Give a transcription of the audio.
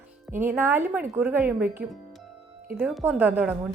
ഇനി 4 മണിക്കൂർ കഴിയുമ്പോഴേക്കും ഇത് പൊന്താൻ തുടങ്ങും.